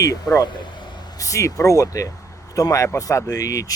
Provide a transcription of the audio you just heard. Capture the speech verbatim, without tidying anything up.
Проти. Всі проти, хто має посаду і.